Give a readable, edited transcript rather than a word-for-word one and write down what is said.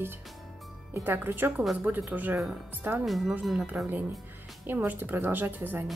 Итак, крючок у вас будет уже вставлен в нужном направлении. И можете продолжать вязание.